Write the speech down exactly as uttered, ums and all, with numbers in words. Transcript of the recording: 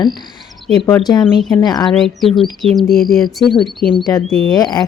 এ পর্যায়ে আমি এখানে আরও একটি হুইপ ক্রিম দিয়ে দিয়েছি। হুইপ ক্রিমটা দিয়ে এক।